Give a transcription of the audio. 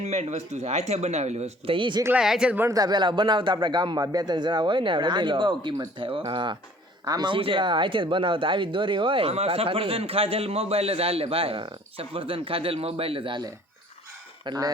Handmade વસ્તુ છે, હાથે બનાવેલી વસ્તુ. તો ઈ શીખલા હાથે જ બનતા, પેલા બનાવતા આપણા ગામમાં બે ત્રણ જણા હોય ને પણ આની વડીલો. બહુ કિંમત થાય હો. હા. ઈ આમાં શું છે? શીકલા હાથે જ બનાવતા, આવી દોરી હોય આમાં કાથાની. સફરજન ખાધેલ મોબાઈલ જ હાલે ભાઈ, સફરજન ખાધેલ મોબાઈલ જ હાલે. એટલે.